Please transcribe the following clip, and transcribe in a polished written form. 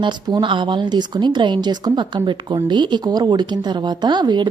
Spoon ఆవాలను తీసుకుని grind చేసుకుని పక్కన పెట్టుకోండి. ఈ కూర ఉడికిన తర్వాత వేడి